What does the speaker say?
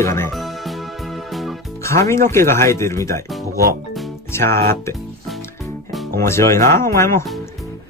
がね、髪の毛が生えてるみたい。ここ。シャーって。面白いな、お前も。